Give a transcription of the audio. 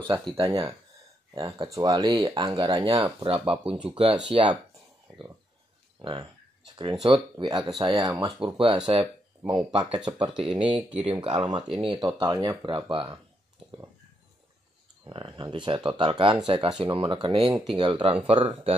Usah ditanya ya, kecuali anggarannya berapapun juga siap gitu. Nah, screenshot WA ke saya, Mas Purba, saya mau paket seperti ini, kirim ke alamat ini, totalnya berapa gitu. Nah, nanti saya totalkan, saya kasih nomor rekening, tinggal transfer dan.